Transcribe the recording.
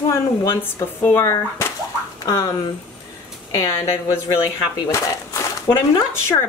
One once before, and I was really happy with it. What I'm not sure